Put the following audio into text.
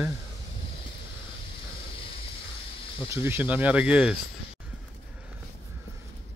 Oczywiście namiarek jest.